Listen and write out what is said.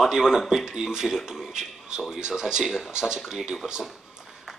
Not even a bit inferior to me actually. So he's such a creative person.